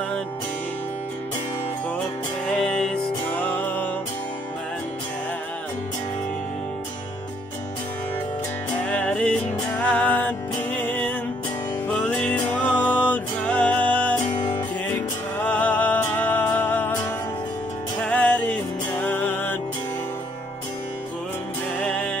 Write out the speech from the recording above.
Been for a place called Mount Calvary, had it not been for the old rugged cross, had it not been for